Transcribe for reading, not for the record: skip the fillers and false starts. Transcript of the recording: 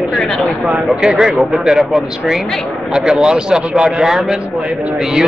Okay, great. We'll put that up on the screen. I've got a lot of stuff about Garmin, the